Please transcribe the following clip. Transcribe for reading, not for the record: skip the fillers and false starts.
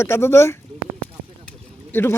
কাঁদে দে একটু।